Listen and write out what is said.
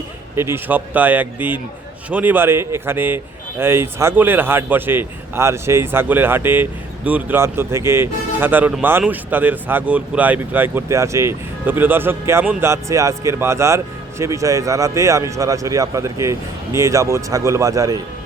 এটি সপ্তাহে একদিন শনিবারে এখানে এই ছাগলের হাট বসে। আর সেই ছাগলের হাটে দূর দূরান্ত থেকে সাধারণ মানুষ তাদের ছাগল ক্রয় বিক্রয় করতে আসে। তো প্রিয় দর্শক, কেমন যাচ্ছে আজকের বাজার সে বিষয়ে জানাতে আমি সরাসরি আপনাদেরকে নিয়ে যাব ছাগল বাজারে।